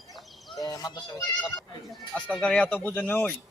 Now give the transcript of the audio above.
মাদ্রাসা। আজকালকার এত বুঝে নই।